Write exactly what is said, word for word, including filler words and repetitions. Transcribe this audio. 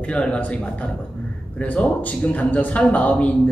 필요할 가능성이 많다는 거죠. 그래서 지금 당장 살 마음이 있는.